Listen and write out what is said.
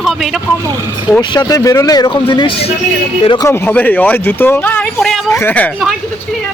হবে, এটা কমন। ওর সাথে বেরোলে এরকম জিনিস এরকম হবে, হয় জুতো। নয় আমি পরে যাবো, হ্যাঁ। নয় জুতো ছিঁড়ে যাবে।